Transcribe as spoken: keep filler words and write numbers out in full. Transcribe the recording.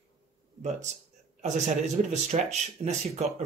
But as I said, it's a bit of a stretch unless you've got a